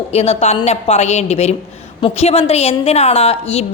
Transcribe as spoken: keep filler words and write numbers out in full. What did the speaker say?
എന്ന് തന്നെ പറയേണ്ടി വരും. മുഖ്യമന്ത്രി എന്തിനാണ് ഈ